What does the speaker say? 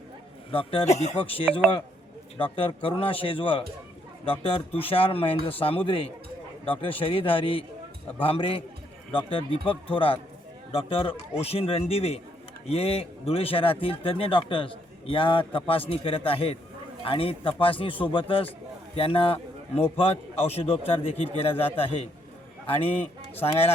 Doctor Deepak Shejwal, doctor Karuna Shejwal, doctor Tushar Mahendra Samudre, doctor Sharidhari Bhamre, doctor Deepak Thorat, doctor Oshin Randive हे धुळे शहरातील तज्ज्ञ doctors या तपासणी करत आहेत आणि तपासणीसोबतच त्यांना मोफत औषधोपचार देखील केला जात आहे. आणि सांगायला.